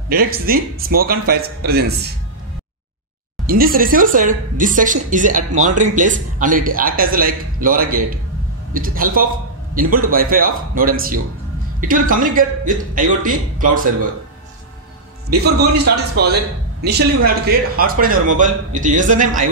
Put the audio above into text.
Detects the smoke and fire presence. In this receiver side, this section is at monitoring place and it acts as like LoRa gate with help of inbuilt Wi-Fi of NodeMCU. It will communicate with IoT cloud server. Before going to start this project, initially we have to create hotspot in our mobile with the username